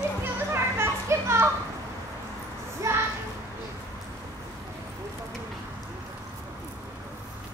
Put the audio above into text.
Give us our basketball.